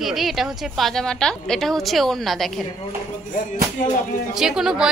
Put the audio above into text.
এটা হচ্ছে পাজামাটা, এটা হচ্ছে ওড়না। দেখেন যে কোনো।